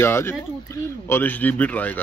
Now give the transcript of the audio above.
आज, और इशदीप भी ट्राई कर।